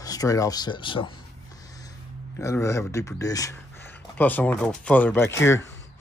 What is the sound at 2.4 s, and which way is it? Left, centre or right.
Speech, centre.